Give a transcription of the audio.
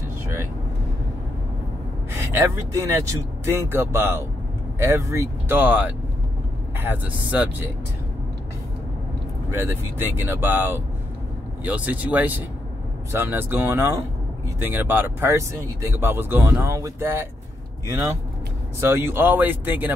Trey. Everything that you think about, every thought has a subject. Whether if you're thinking about your situation, something that's going on, you thinking about a person, you think about what's going on with that, you know? So you always thinking